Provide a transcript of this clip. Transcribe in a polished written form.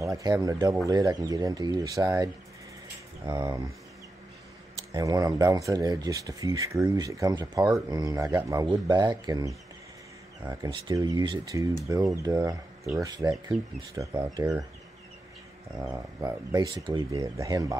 I like having a double lid. I can get into either side. And when I'm done with it, it's just a few screws, it comes apart, and I got my wood back, and I can still use it to build the rest of that coop and stuff out there. Basically the hen box.